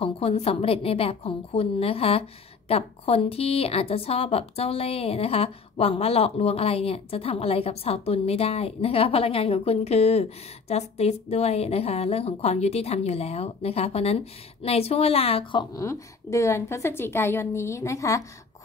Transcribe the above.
ของคุณสำเร็จในแบบของคุณนะคะ กับคนที่อาจจะชอบแบบเจ้าเล่ห์นะคะ หวังมาหลอกลวงอะไรเนี่ย จะทำอะไรกับชาวตุลไม่ได้นะคะ พลังงานของคุณคือ justice ด้วยนะคะ เรื่องของความยุติธรรมอยู่แล้วนะคะ เพราะนั้นในช่วงเวลาของเดือนพฤศจิกายนนี้นะคะ